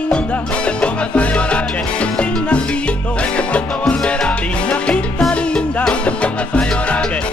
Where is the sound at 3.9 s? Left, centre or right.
Centre.